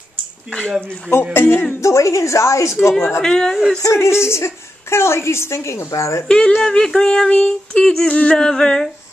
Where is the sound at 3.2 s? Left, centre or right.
Centre.